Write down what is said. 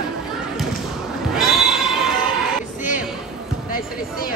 Receive. Nice receive.